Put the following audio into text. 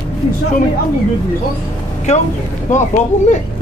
Show me. I'm no good with the bus. Cool, not a problem, mate.